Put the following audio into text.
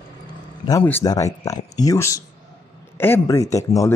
Now is the right time. Use every technology.